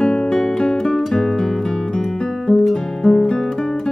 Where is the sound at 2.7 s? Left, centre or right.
Centre.